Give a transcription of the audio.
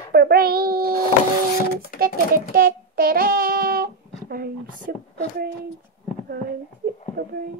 Super brains. Da, da, da, da, da, da. I'm super brains. I'm super brains.